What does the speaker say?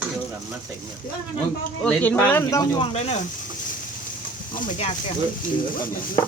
เดียวกันมันเต็มเนี่ย เออ กิ๋นไปเลย บ่ต้องห่วงเลยเนอะ เฮาบ่อยากแต่เฮากิ๋น